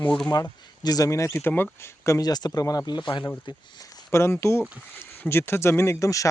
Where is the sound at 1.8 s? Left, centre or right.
Left.